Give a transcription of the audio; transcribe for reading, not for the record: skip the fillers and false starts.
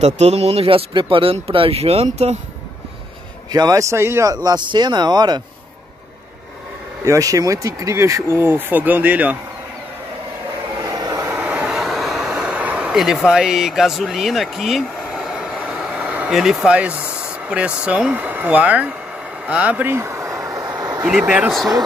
Tá todo mundo já se preparando pra janta. Já vai sair la cena a hora. Eu achei muito incrível o fogão dele, ó. Ele vai gasolina aqui. Ele faz pressão com o ar, abre e libera só o